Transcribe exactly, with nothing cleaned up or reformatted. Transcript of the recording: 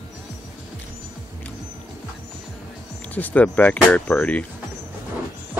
Just a backyard party.